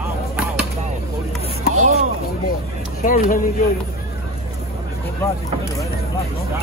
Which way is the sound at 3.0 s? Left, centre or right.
Left.